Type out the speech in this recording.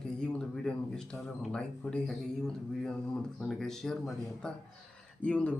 ಈ ಒಂದು ವಿಡಿಯೋ ನಿಮಗೆ ಇಷ್ಟ ಆದರೆ ಒಂದು ಲೈಕ್ ಕೊಡಿ, ಹಾಗೆ ಈ ಒಂದು ವಿಡಿಯೋ ನಿಮ್ಮ ಫ್ರೆಂಡ್ಗೆ ಶೇರ್ ಮಾಡಿ ಅಂತ ಈ ಒಂದು.